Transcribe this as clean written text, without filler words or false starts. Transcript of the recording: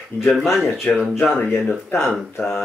In Germania c'erano già negli anni Ottanta.